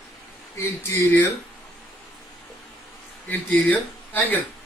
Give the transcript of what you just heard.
Interior angle.